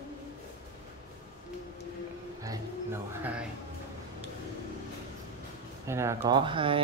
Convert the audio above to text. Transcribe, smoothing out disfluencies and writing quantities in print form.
Đây, lầu 2. Đây là có hai.